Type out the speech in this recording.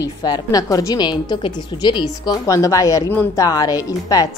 Swiffer. Un accorgimento che ti suggerisco quando vai a rimontare il pezzo.